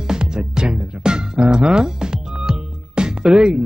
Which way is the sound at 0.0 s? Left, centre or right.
Centre.